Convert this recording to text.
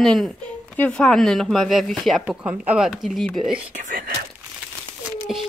Wir verhandeln nochmal, wer wie viel abbekommt. Aber die liebe ich. Ich gewinne. Ich